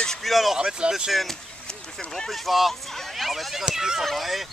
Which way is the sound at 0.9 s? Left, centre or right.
Centre.